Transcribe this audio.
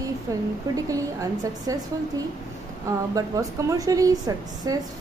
Film critically unsuccessful थी but was commercially successful.